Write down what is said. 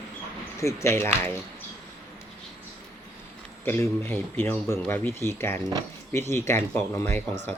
ຖືกใจหลาย ก็ลืมให้พี่น้องเบิ่งว่าวิธีการปอกหน่อไม้ของสาว